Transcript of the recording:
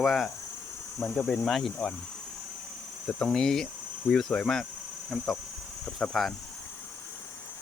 ว่า มันก็เป็นม้าหินอ่อน แต่ตรงนี้วิวสวยมากน้ำตกกับสะพาน